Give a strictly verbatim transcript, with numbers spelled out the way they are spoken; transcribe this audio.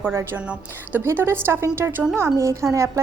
করার জন্য। তো ভেতরের স্টাফিংটার জন্য আমি এখানে অ্যাপ্লাই।